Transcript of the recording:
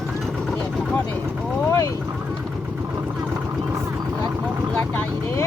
แดดก็แดดโอ้ย เหลืออกเหลือใจเด้